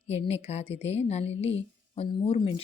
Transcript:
ಎಣ್ಣೆ ಕಾದಿದೆ. ನಾನಿಲ್ಲಿ ಒಂದು 3 ಮೆಣಸಿನ.